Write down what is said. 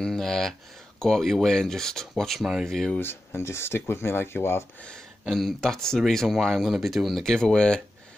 And go out your way and just watch my reviews and just stick with me like you have. And that's the reason why I'm going to be doing the giveaway.